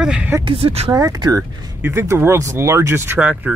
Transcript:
Where the heck is a tractor? You'd think the world's largest tractor.